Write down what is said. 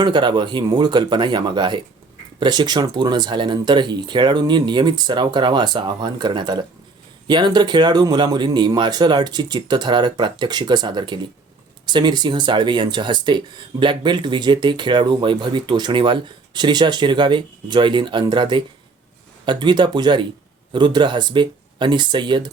करावं ही मूळ कल्पना यामागं आहे. प्रशिक्षण पूर्ण झाल्यानंतरही खेळाडूंनी नियमित सराव करावा असं आवाहन करण्यात आलं. यानंतर खेळाडू मुलामुलींनी मार्शल आर्टची चित्तथरारक प्रात्यक्षिकं सादर केली. समीरसिंह साळवे यांच्या हस्ते ब्लॅक बेल्ट विजेते खेळाडू वैभवी तोष्णीवाल, श्रीषा शिरगावे, जॉयलिन अंद्रादे, अद्विता पुजारी, रुद्र हसबे, अनिस सय्यद.